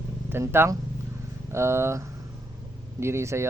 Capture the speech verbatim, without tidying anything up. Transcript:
Tentang uh, diri saya.